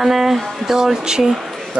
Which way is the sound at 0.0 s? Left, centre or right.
Centre.